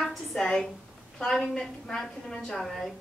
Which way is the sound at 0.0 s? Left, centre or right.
Centre.